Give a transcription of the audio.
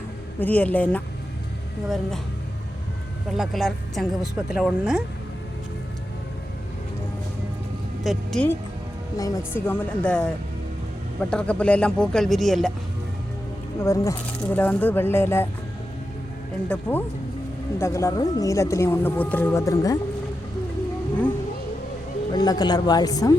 விரியல்ல என்ன. இங்கே பாருங்க, வெள்ளை கலர் சங்கு புஷ்பத்தில் ஒன்று தெட்டி மெக்சிகோமில் இந்த பட்டர் கப்பில் எல்லாம் பூக்கள் விரியலை. இங்கே பாருங்க, இதில் வந்து வெள்ளையில் ரெண்டு பூ, இந்த கலரு நீலத்துலேயும் ஒன்று பூத்துருக்கு பார்த்துருங்க. வெள்ளை கலர் பால்சம்.